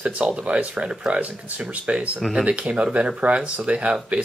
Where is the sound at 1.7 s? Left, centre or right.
Right.